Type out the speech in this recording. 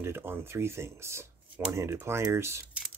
On three things: one-handed pliers,